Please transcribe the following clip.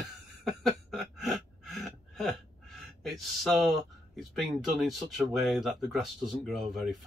It's been done in such a way that the grass doesn't grow very